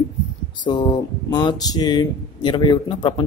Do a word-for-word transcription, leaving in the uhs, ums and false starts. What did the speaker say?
So మార్చి ఇరవై ఒకటిన ప్రపంచ.